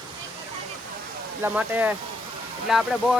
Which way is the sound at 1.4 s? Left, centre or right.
Centre.